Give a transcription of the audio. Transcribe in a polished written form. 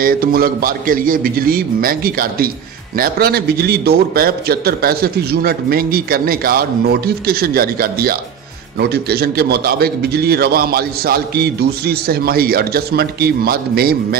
तो मुल्क भर के लिए बिजली महंगी कर दी। नेपरा ने बिजली 2 रुपये 75 पैसे फी यूनिट महंगी करने का नोटिफिकेशन जारी कर दिया। नोटिफिकेशन के मुताबिक बिजली रवा माली साल की दूसरी सहमाही एडजस्टमेंट की मद में।